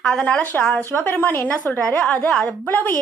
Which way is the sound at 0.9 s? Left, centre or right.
Left.